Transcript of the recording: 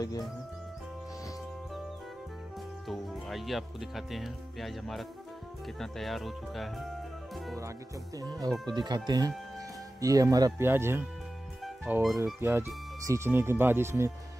गए हैं। तो आइए आपको दिखाते हैं प्याज हमारा कितना तैयार हो चुका है। और आगे चलते हैं और आपको दिखाते हैं। ये हमारा प्याज है और प्याज सींचने के बाद इसमें।